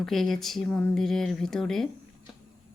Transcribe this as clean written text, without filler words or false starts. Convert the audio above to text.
ঢুকে গেছি মন্দিরের ভিতরে।